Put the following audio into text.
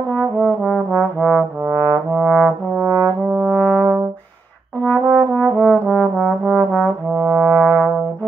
(no speech)